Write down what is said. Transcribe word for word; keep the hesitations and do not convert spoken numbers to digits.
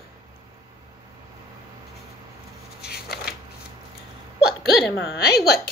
What good am I? What